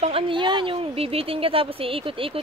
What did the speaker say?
Pang ano yan, yung bibitin ka tapos iikot-ikot.